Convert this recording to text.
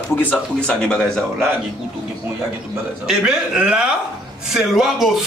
Poukisa gen bagay sa yo la, gen kouto, gen ponya, gen tout bagay sa yo? Eben, la, se lwa Boso.